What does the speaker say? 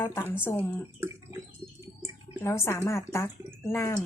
ต๋ำส้ม เราสามารถตักน้ำ